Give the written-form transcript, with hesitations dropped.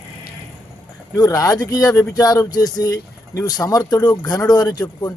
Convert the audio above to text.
నువ్వు రాజకీయ వ్యభిచారం చేసి నువ్వు సమర్థుడు, ఘనుడు అని చెప్పుకుంటే.